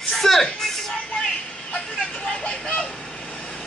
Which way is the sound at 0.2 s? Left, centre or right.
Centre.